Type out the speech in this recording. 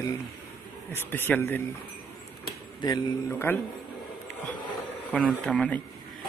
El especial del local. Oh, con Ultraman ahí.